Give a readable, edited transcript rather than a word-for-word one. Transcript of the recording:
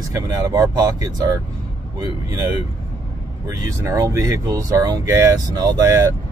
It's coming out of our pockets. We're using our own vehicles, our own gas and all that.